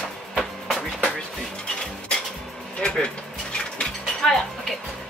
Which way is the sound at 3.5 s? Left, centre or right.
Centre.